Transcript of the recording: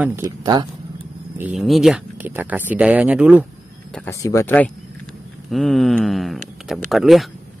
Kita ini dia, kita kasih dayanya dulu. Kita kasih baterai. Kita buka dulu ya.